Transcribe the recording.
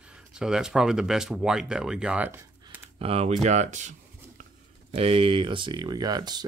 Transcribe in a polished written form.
So that's probably the best white that we got. We got a, let's see, we got